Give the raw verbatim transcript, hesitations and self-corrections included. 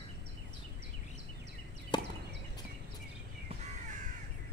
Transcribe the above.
(no speech)